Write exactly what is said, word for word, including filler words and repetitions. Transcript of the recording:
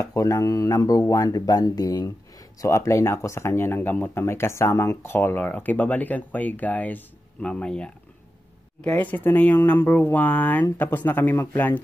Ako ng number one rebonding. So, apply na ako sa kanya ng gamot na may kasamang color. Okay, babalikan ko kayo guys mamaya. Guys, ito na yung number one. Tapos na kami mag-plan.